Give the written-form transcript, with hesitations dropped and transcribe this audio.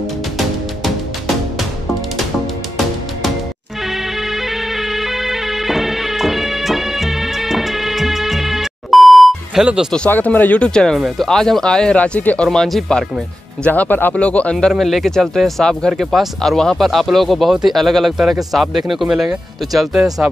Hello दोस्तों, स्वागत है मेरा यूट्यूब चैनल में। तो आज हम आए हैं रांची के ओरमांझी पार्क में, जहां पर आप लोगों को अंदर में लेके चलते हैं सांप घर के पास, और वहां पर आप लोगों को बहुत ही अलग अलग तरह के सांप देखने को मिलेंगे। तो चलते हैं सांप।